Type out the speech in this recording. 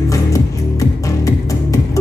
(no speech)